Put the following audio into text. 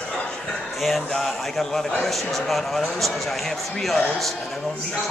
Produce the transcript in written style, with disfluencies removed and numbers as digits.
And I got a lot of questions about autos because I have 3 autos and I don't need